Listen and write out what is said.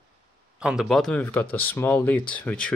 On the bottom we've got a small lid which